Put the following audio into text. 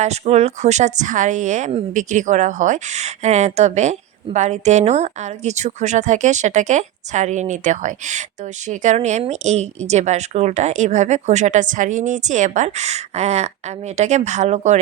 বাঁশকুল খোসা ছাড়িয়ে বিক্রি করা হয়, তবে বাড়িতে এনেও আরও কিছু খোসা থাকে, সেটাকে ছাড়িয়ে নিতে হয়। তো সেই কারণে আমি এই যে বাঁশকুলটা এইভাবে খোসাটা ছাড়িয়ে নিয়েছি। এবার আমি এটাকে ভালো করে।